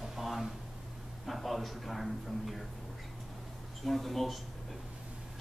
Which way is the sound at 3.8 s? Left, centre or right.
Centre.